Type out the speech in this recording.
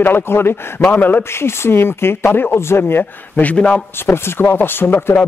Dalekohledy máme lepší snímky tady od Země, než by nám zprostředkovala ta sonda, která